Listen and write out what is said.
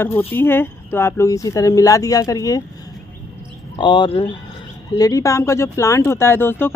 होती है तो आप लोग इसी तरह मिला दिया करिए। और लेडी पाम का जो प्लांट होता है दोस्तों,